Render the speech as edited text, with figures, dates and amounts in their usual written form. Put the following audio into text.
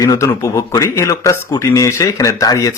বিনোদন উপভোগ করি। এই লোকটা স্কুটি নিয়ে এসে এখানে দাঁড়িয়েছে।